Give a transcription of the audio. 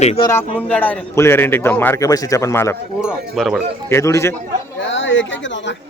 घर आकलून द्या डायरेक्ट. फुल गॅरंटी एकदम, मार्के बशीचे पण मालक. पूर्ण. बरोबर. या जोडीचे? एक एक आहे दादा.